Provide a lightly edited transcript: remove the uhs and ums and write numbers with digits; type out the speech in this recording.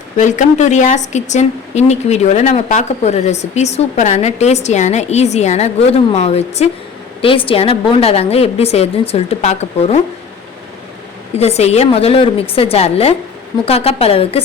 Welcome to Riyas kitchen. இன்னைக்கு வீடியோவில் நம்ம பார்க்க போகிற ரெசிபி சூப்பரான டேஸ்டியான ஈஸியான கோதுமை மாவு வச்சு டேஸ்டியான போண்டா தாங்க எப்படி செய்யறதுன்னு சொல்லிட்டு பார்க்க போகிறோம். இதை செய்ய முதல்ல ஒரு மிக்சர் ஜாரில் 3/4 கப் அளவுக்கு